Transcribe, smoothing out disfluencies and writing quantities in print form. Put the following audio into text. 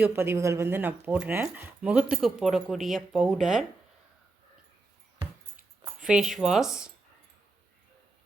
பதிவுகள் வந்து நான் போடுறேன். முகத்துக்கு போடக்கூடிய powder, face wash.